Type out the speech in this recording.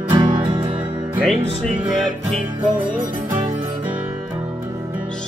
Gazing at people.